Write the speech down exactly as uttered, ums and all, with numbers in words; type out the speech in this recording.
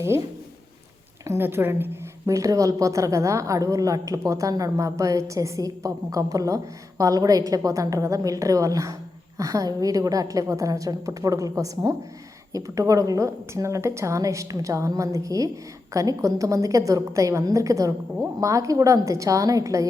ఇంకా చూడండి, మిలిటరీ వాళ్ళు పోతారు కదా అడవుల్లో, అట్లా పోతా అన్నాడు మా అబ్బాయి వచ్చేసి పాపం కంపుల్లో. వాళ్ళు కూడా ఇట్లే పోతుంటారు కదా మిలిటరీ వాళ్ళు, వీడు కూడా అట్లే పోతున్నాడు చూడండి పుట్టగొడుగుల కోసము. ఈ పుట్టగొడుగులు తినాలంటే చాలా ఇష్టం చాలా మందికి, కానీ కొంతమందికే దొరుకుతాయి, అందరికీ దొరకవు. మాకి కూడా అంతే, చాలా ఇట్లా.